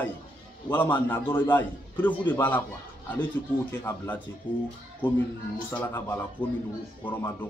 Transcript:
Ye walama na dɔrɔn i b'a ye, preuve de b'a la quoi. Ale tɛ kow kɛ ka bila ten ko min musalaka b'a la, ko minnu kɔrɔ ma dɔn.